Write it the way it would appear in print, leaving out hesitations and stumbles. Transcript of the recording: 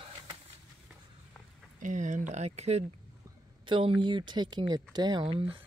And I could film you taking it down.